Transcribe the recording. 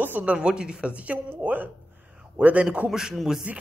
Und dann wollt ihr die Versicherung holen? Oder deine komischen Musik.